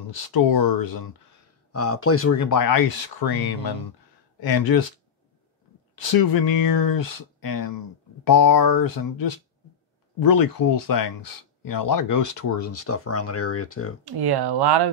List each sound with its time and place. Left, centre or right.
0.3 s speech: left
1.7 s speech: left
5.9 s speech: left
14.0 s speech: right